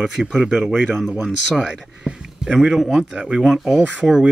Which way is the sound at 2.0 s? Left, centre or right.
Centre.